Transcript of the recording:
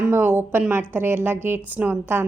Open ಮಾಡ್ತಾರೆ ಎಲ್ಲ ಗೇಟ್ಸ್ನು ಅಂತ.